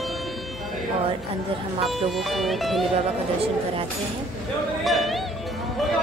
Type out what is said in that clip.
और अंदर हम आप लोगों को भोले बाबा का दर्शन कराते हैं।